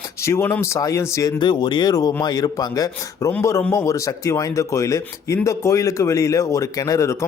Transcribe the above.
சிவனும் சாயும் சேர்ந்து ஒரே ரூபமாக இருப்பாங்க. ரொம்ப ரொம்ப ஒரு சக்தி வாய்ந்த கோயில். இந்த கோயிலுக்கு வெளியில் ஒரு கிணறு இருக்கும்.